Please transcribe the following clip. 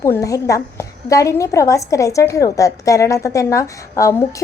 पुन्हा एकदा गाडीने प्रवास करायचं ठरवतात, कारण आता त्यांना मुख्य.